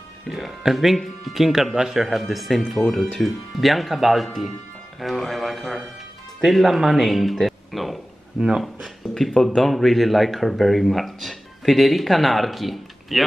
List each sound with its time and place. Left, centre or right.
0.3 s a man's voice: centre
8.4 s speech: centre
8.8 s a man's voice: centre